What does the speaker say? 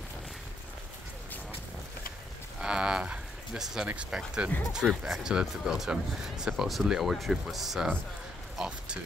This is an unexpected trip actually to Belgium. Supposedly our trip was off to